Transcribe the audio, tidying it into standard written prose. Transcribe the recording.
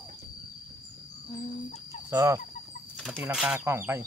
เซอร์ มาตีลังกากล้องไป